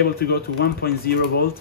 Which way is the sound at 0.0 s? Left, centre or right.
Left.